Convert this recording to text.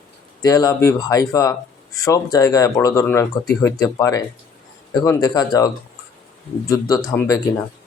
Tel Aviv, Haifa সব জায়গায় বড় ধরনের ক্ষতি হইতে পারে। এখন দেখা যাক যুদ্ধ থামবে কিনা।